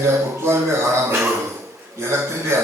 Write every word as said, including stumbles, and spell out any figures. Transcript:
ഫുട്ബോളിനെ കാണാൻ വരുമല്ലോ ജലത്തിന്റെ.